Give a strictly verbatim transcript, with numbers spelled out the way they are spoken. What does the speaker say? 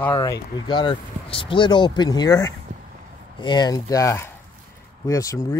All right, we got our split open here, and uh, we have some